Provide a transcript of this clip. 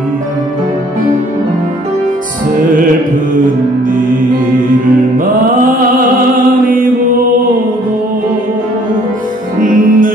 슬픈 일을 많이 보고.